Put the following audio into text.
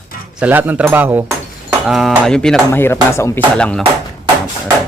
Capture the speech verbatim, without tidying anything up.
Sa lahat ng trabaho, ah, yung pinakamahirap nasa umpisa lang, no? Ah,